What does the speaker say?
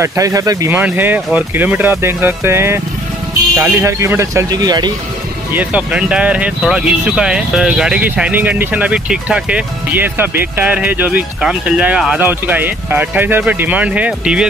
28,000 तक डिमांड है और किलोमीटर आप देख सकते हैं 40,000 किलोमीटर चल चुकी गाड़ी। ये इसका फ्रंट टायर है, थोड़ा घिस चुका है। तो गाड़ी की शाइनिंग कंडीशन अभी ठीक ठाक है। ये इसका बैक टायर है जो अभी काम चल जाएगा, आधा हो चुका है। 28,000 रुपये डिमांड है। TVS।